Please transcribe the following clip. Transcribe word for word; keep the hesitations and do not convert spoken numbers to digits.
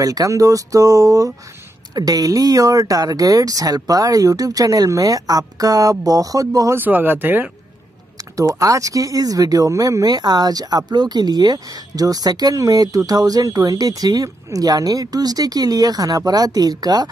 Welcome दोस्तों, daily your targets helper YouTube channel में आपका बहुत बहुत स्वागत है। तो आज की इस वीडियो में मैं आज आप लोगों के लिए जो सेकेंड मई दो हज़ार तेईस यानी ट्यूसडे के लिए खानापारा तीर का।